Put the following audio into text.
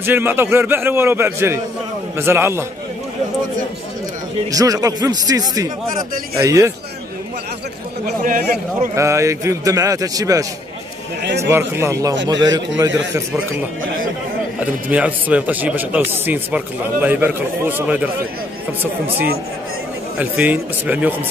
الجليل ما عطاوك لا رباح لا والو باع الجليل، مازال على الله. جوج عطاوك فيهم 60 60. اييه هاي فيهم الدمعات هادشي باش. تبارك الله، اللهم بارك والله يدير الخير تبارك الله. هذا من الدميعات الصبيب طاشي باش عطاو 60 تبارك الله، الله يبارك الخوت والله يدير الخير. 55 2750.